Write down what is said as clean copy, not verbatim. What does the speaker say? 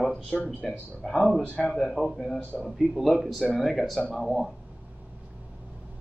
What the circumstances are. But how many of us have that hope in us that when people look and say, man, they got something I want?